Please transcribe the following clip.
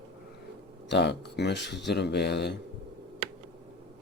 Так, ми щось зробили.